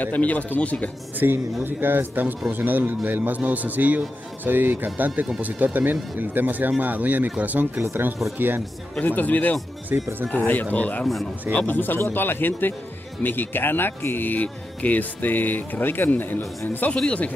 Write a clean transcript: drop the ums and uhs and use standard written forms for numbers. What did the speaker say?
Ya también llevas tu música. Sí, mi música, estamos promocionando el más nuevo sencillo. Soy cantante, compositor también. El tema se llama Dueña de mi Corazón, que lo traemos por aquí en... ¿Presentas video? Sí, presento video. Ay, a todo dar, mano. Sí, no, pues un saludo a toda la gente mexicana que radica en Estados Unidos en